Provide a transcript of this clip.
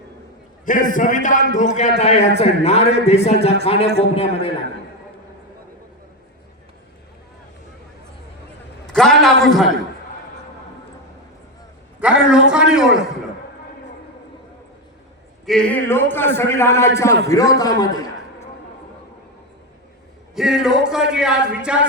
हे संविधान धोक्यात आहे, ह्याचे नारे देशाच्या कानाकोपऱ्यामध्ये लागले. का लागू झाले? कारण लोकांनी ओळखलं की ही लोक संविधानाच्या विरोधामध्ये आहे. ही लोक जी आज विचार.